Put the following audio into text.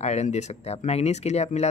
Iron दे सकते हैं आप। मैग्नीज के लिए आप मिला।